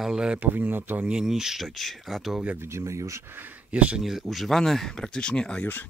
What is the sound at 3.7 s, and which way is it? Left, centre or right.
Speech, right.